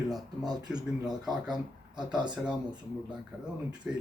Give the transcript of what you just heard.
Attım. 600 bin liralık Hakan Ata selam olsun buradan Ankara'da. Onun tüfeğiyle.